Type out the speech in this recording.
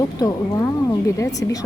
Тобто вам обійдеться більше.